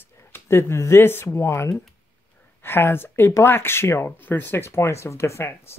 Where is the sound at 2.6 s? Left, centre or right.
Left.